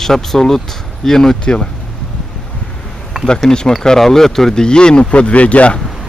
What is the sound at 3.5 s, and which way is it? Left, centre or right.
Speech, left.